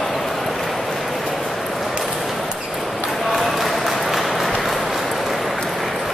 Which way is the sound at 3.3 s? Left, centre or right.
Centre.